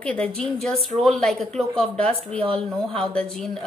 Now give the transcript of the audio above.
Okay, the jinn just rolled like a cloak of dust. We all know how the jinn